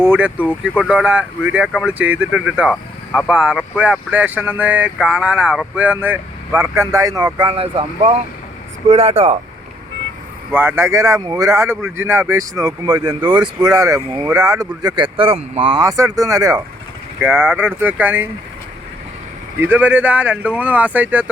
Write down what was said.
കൂടിയ തൂക്കിക്കൊണ്ടുപോണ വീഡിയോ ഒക്കെ നമ്മൾ ചെയ്തിട്ടുണ്ട് കേട്ടോ. അപ്പോൾ അറപ്പുഴ അപ്ഡേഷൻ ഒന്ന് കാണാൻ, അറപ്പുഴ ഒന്ന് വർക്ക് എന്തായി നോക്കാനുള്ള സംഭവം സ്പീഡാട്ടോ. വടകര മൂരാട് ബ്രിഡ്ജിനെ അപേക്ഷിച്ച് നോക്കുമ്പോൾ ഇത് എന്തോ ഒരു സ്പീഡാറിയോ. മൂരാട് ബ്രിഡ്ജൊക്കെ എത്ര മാസം എടുത്തെന്നറിയോ കേടെടുത്ത് വെക്കാൻ. ഇതുവരെ ഇതാ 2-3 മാസമായിട്ട്.